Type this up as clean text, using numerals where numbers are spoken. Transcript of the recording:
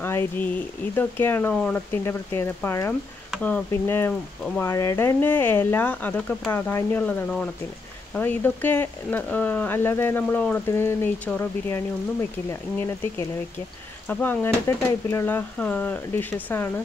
അരി, ഇതൊക്കെയാണ് ഓണത്തിന്റെ പ്രത്യേകത. പഴം, പിന്നെ വാഴയുടെ തന്നെ ഇല, അതൊക്കെ പ്രാധാന്യമുള്ളതാണ് ഓണത്തിന്. അപ്പോൾ ഇതൊക്കെ അല്ലാതെ നമ്മൾ ഓണത്തിന് നെയ്ച്ചോറോ ബിരിയാണിയോ ഒന്നും വെക്കില്ല, ഇങ്ങനത്തെയൊക്കെയല്ലേ വെക്കുക. അപ്പോൾ അങ്ങനത്തെ ടൈപ്പിലുള്ള ഡിഷസാണ്.